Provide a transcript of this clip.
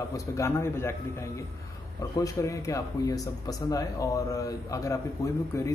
आपको इस पर गाना भी बजा के दिखाएंगे और कोशिश करेंगे कि आपको ये सब पसंद आए। और अगर आपकी कोई भी क्वेरीज।